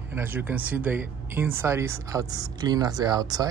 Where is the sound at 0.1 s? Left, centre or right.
Centre.